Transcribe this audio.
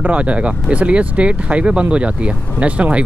आ जाएगा, इसलिए state highway बंद हो जाती है, नेशनल हाईवे।